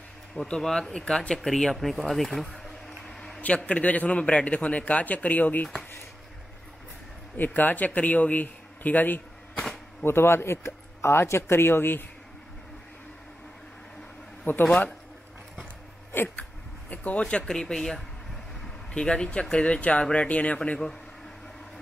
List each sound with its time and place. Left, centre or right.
0.4 s speech: centre
1.5 s a sound: centre
3.3 s a man's voice: left
7.3 s speech: left
10.0 s speech: left
14.5 s speech: left
16.9 s a sound: left
17.2 s a man's voice: centre